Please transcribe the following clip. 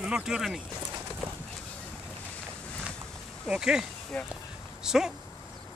Not your running. Okay? Yeah. So.